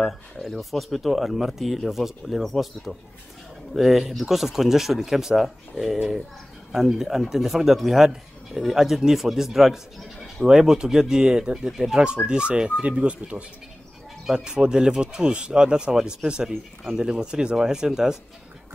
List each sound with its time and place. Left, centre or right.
0.0 s speech: centre